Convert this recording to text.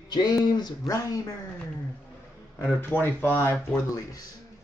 James Reimer out of 25 for the Leafs.